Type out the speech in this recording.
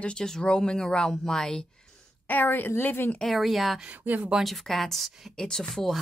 Just roaming around my area, living area. We have a bunch of cats. It's a full